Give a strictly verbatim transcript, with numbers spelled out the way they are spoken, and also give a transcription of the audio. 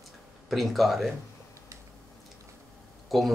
Prin care